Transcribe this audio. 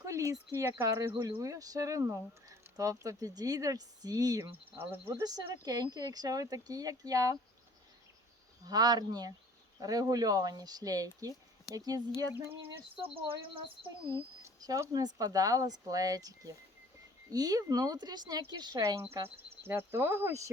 Коліски, яка регулює ширину. Тобто підійде всім, але буде широкенький, якщо ви такі, як я. Гарні регульовані шлейки, які з'єднані між собою на спині, щоб не спадало з плечиків. І внутрішня кишенька для того, щоб